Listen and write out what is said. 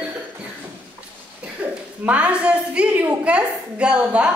Mažas vyriukas, galva.